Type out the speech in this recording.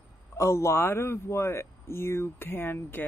A lot of what you can get